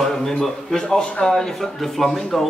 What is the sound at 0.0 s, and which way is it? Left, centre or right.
A man's voice, centre.